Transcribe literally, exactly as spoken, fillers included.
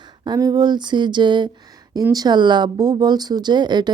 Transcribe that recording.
আমি বলছি যে ইনশাল্লাহ আব্বু বলছো যে এটা।